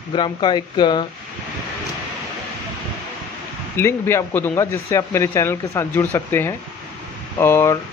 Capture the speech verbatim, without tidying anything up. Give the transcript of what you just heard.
ग्राम का एक लिंक भी आपको दूंगा, जिससे आप मेरे चैनल के साथ जुड़ सकते हैं और।